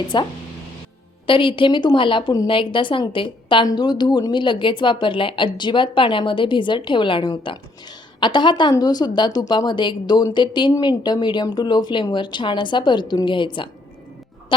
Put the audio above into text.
तर इथे मी तुम्हाला पुन्हा एकदा सांगते, तांदूळ धुवून मी लगेच वापरलाय, अजिबात पाण्यामध्ये भिजत ठेवला नव्हता. आता हा तांदूळसुद्धा तुपामध्ये एक 2 ते 3 मिनटं medium to low फ्लेमवर छान असा परतून घ्यायचा.